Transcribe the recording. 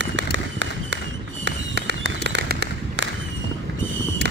(no speech)